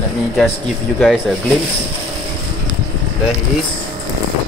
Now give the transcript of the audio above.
Let me just give you guys a glimpse. There he is.